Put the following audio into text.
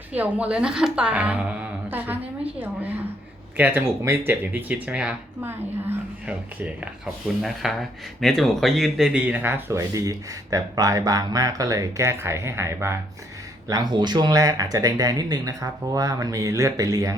เขียวหมดเลยนะคะตา อ๋อโอเค แต่ครั้งนี้ไม่เขียวเลยค่ะ แก้จมูกไม่เจ็บอย่างที่คิดใช่ไหมคะ ไม่ค่ะ โอเคค่ะ ขอบคุณนะคะ เนื้อจมูกเขายืดได้ดีนะคะ สวยดี แต่ปลายบางมากก็เลยแก้ไขให้หายบาง หลังหูช่วงแรกอาจจะแดงๆนิดนึงนะครับ เพราะว่ามันมีเลือดไปเลี้ยง